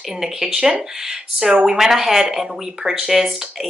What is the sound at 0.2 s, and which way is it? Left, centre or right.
Speech, centre.